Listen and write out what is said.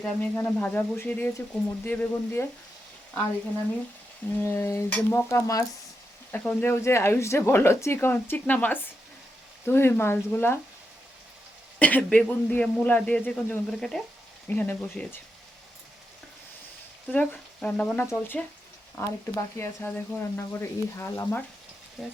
আমি এখানে ভাজা বসিয়ে দিয়েছি কুমড় দিয়ে বেগুন দিয়ে। আর এখানে আমি যে মকা মাছ, এখন যে ওই যে আয়ুষ যে বললো চিকনা মাছ, তো এই মাছগুলা বেগুন দিয়ে মূলা দিয়ে যে কোন করে কেটে এখানে বসিয়েছি। তো যাক, রান্নাবান্না চলছে, আর একটু বাকি আছে। আর দেখো রান্নাঘরে এই হাল আমার, ঠিক আছে।